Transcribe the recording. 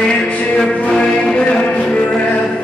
Into plain.